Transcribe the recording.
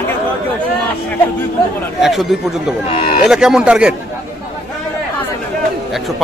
102 পর্যন্ত বলে। এটা কেমন টার্গেট? 105।